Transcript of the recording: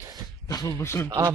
Da war schon.